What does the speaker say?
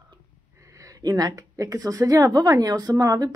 Inak, ja keď som sedela vo vane, už som mala.